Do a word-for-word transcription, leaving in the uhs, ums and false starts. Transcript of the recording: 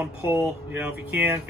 Pull, you know, if you can.